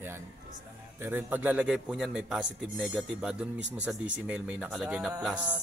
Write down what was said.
Ayan. Pero yung paglalagay po niyan may positive, negative. Doon mismo sa DC male may nakalagay na plus.